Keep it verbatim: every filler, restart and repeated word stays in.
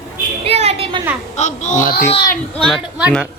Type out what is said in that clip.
ఏమన్నా? నా టీం నా- నా-